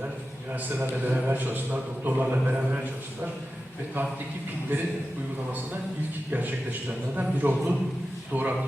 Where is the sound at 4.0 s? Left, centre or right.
Right.